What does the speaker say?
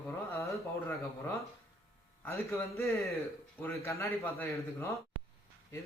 போகிறோம், அதாவது பவுடர் ஆக்க போகிறோம். அதுக்கு வந்து ஒரு கண்ணாடி பாத்திரம் எடுத்துக்கணும்.